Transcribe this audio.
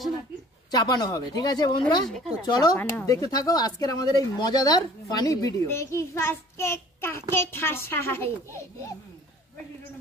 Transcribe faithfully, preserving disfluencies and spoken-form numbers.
চাপানো হবে, ঠিক আছে বন্ধুরা? তো চলো দেখতে থাকো আজকের আমাদের এই মজাদার ফানি ভিডিও। দেখি ফার্স্টে কাকে ঠাসাই।